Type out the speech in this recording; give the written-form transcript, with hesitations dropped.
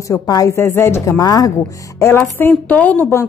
Seu pai, Zezé Di Camargo, ela sentou no banco.